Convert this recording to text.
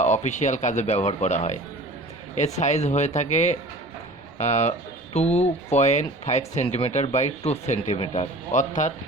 Official কাজে ব্যবহার করা হয়। এর সাইজ হয়ে থাকে 2.5 centimetre by 2 centimetre, অর্থাৎ।